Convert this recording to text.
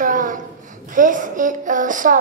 This is a shop.